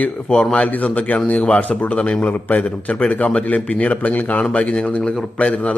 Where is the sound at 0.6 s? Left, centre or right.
Left.